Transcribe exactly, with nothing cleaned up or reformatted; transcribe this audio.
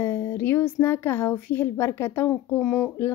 ريوسنا كهو فيه البركة. تو نقوموا.